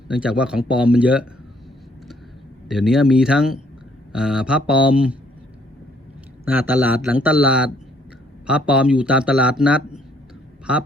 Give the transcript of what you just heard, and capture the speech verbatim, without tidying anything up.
เนื่องจากว่าของปลอมมันเยอะ เดี๋ยวนี้มีทั้ง พระปลอม หน้าตลาดหลังตลาด พระปลอมอยู่ตามตลาดนัด พระ